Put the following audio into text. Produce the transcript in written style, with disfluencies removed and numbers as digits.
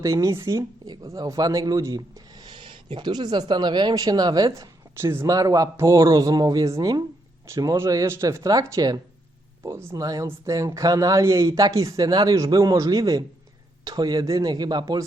Tej misji jego zaufanych ludzi. Niektórzy zastanawiają się nawet, czy zmarła po rozmowie z nim, czy może jeszcze w trakcie. Poznając tę kanalię i taki scenariusz był możliwy. To jedyny chyba polski.